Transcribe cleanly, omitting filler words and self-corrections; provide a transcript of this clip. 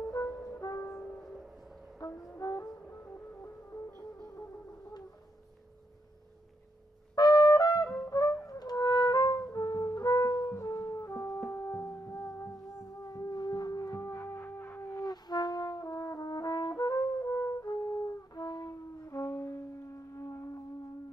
(no speech)